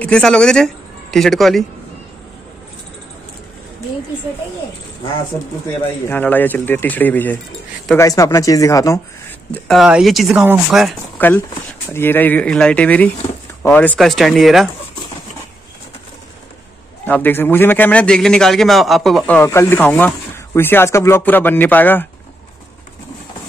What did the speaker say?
कितने साल हो गए थे टी शर्ट को वाली? टी शर्ट है ये। हाँ सब कुछ तेरा ही है। यहाँ लड़ाई चल रही है टी शर्ट के पीछे। तो गाइस मैं अपना चीज़ दिखाता हूँ, ये चीज़ दिखाऊंगा कल। और ये रही लाइट है मेरी, और इसका स्टैंड ये रहा, आप देख सकते हैं। मुझे मैं क्या मैंने देख लिया निकाल के, मैं आपको कल दिखाऊंगा। वैसे आज का ब्लॉग पूरा बन नहीं पाएगा।